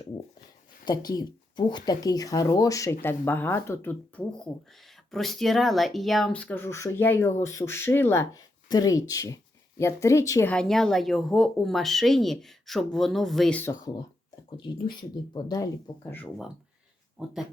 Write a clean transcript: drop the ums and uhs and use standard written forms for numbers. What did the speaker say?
Такий пух такий хороший, так багато тут пуху. Простирала, і я вам скажу, що я його сушила тричі. Я тричі ганяла його у машині, щоб воно висохло. Так от йду сюди подалі, покажу вам. Отак.